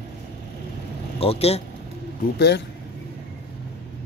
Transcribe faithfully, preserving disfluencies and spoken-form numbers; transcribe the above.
Okay, two pair.